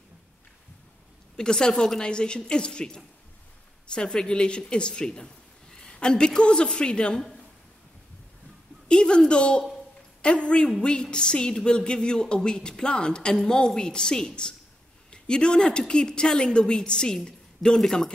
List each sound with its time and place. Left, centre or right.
1.3 s a woman's voice: centre
8.8 s a woman's voice: centre